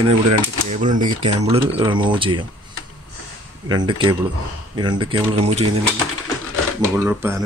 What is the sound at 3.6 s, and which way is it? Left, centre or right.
Speech, centre.